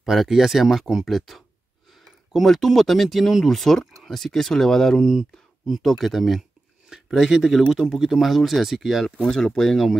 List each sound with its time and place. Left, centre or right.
0.0 s speech: centre